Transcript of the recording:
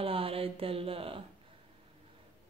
E del.